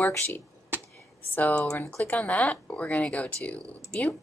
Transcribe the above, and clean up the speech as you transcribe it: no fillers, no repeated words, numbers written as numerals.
Worksheet. So we're going to click on that. We're going to go to View.